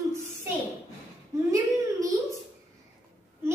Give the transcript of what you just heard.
Same. Nim means.